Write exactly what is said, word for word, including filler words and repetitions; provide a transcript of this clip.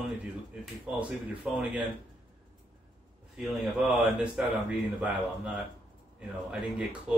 If you if you fall asleep with your phone again, the feeling of, oh, I missed out on reading the Bible. I'm not, you know, I didn't get close.